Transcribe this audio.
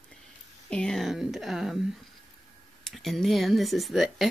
And then this is the